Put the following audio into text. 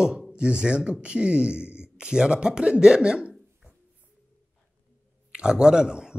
Dizendo que era para prender mesmo. Agora não.